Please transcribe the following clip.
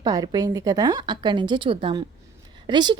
పారిపోయింది కదా, అక్కడి నుంచి చూద్దాము. రిషి.